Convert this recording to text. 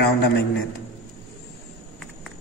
Around the magnet.